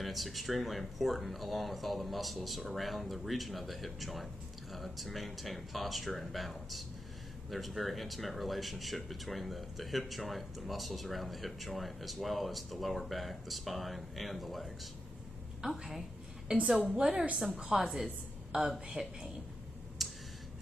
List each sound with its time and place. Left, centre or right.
0.0 s speech: centre
16.5 s a woman's voice: right
17.7 s a woman's voice: centre
20.0 s a sound: centre